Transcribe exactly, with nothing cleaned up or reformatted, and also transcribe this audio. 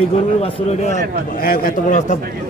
এই গরুর বাছুর এত বড়।